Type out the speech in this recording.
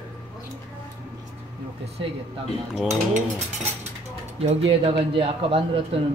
이렇게 세 개 딱 놔주고 여기에다가 이제 아까 만들었던.